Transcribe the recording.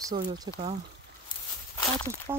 없어요. 제가.